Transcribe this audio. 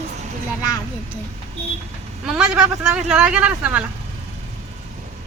तुला राग येतोय. मग माझ्या बापाचं नाव घेतलं राग येणारच ना मला.